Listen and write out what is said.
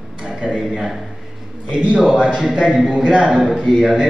Accademia. Ed io accettai di buon grado perché all'epoca